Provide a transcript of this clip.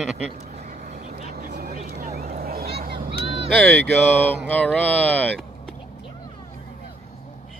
There you go. All right.